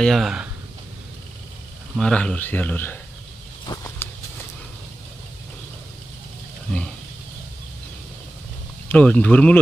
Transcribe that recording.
Ya marah lur dia lur. Nih. Lur, dhuwur mulu.